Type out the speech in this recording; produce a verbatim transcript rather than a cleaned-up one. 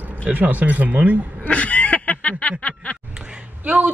They're trying to send me some money? Yo.